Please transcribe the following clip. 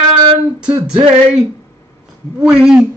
And today we